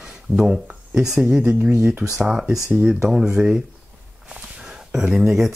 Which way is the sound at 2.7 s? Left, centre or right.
Right.